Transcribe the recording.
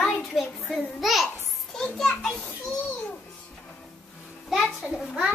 My tricks is this. Take it a huge. That's one of my.